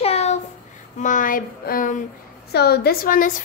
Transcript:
Shelf. So this one is